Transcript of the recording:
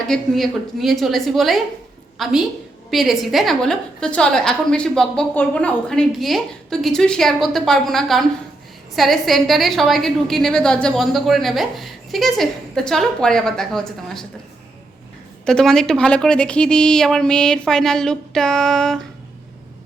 Target নিয়ে নিয়ে চলেছি বলেই আমি পেরেছি, তাই না বলো? তো চলো এখন বেশি বক বক করবো না, ওখানে গিয়ে তো কিছুই শেয়ার করতে পারবো না, কারণ স্যারের সেন্টারে সবাইকে ঢুকিয়ে নেবে, দরজা বন্ধ করে নেবে, ঠিক আছে? তো চলো পরে আবার দেখা হচ্ছে তোমার সাথে। তো তোমাদের একটু ভালো করে দেখিয়ে দিই আমার মেয়ের ফাইনাল লুকটা।